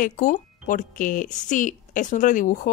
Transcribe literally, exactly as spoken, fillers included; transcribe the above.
Q, porque sí, es un redibujo.